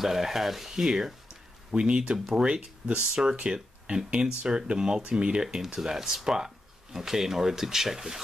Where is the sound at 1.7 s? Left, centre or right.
Right.